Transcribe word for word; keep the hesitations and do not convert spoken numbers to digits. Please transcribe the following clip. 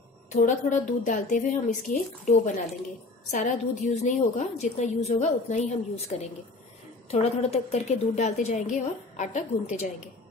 थोड़ा थोड़ा दूध डालते हुए हम इसकी एक डो बना लेंगे। सारा दूध यूज नहीं होगा, जितना यूज होगा उतना ही हम यूज करेंगे। थोड़ा थोड़ा तक करके दूध डालते जाएंगे और आटा गूंदते जाएंगे।